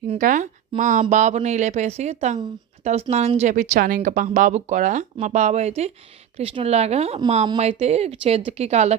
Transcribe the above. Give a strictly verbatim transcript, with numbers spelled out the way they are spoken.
ఇంకా మా బాబుని లేపేసి తన్ తలస్నానం చేపించాను ఇంకా మా బాబుకి కూడా. మా బాబు అయితే కృష్ణుడిలాగా, మా అమ్మ అయితే చేతికి కాళ్ళకి.